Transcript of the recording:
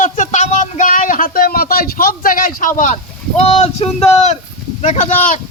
হচ্ছে তামান গায়ে, হাতে, মাথায় সব জায়গায় সাবান। ও সুন্দর, দেখা যাক।